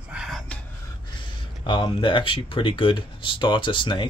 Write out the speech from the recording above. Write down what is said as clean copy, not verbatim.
My hand. They're actually pretty good starter snakes.